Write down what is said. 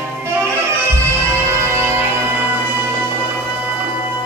(no speech)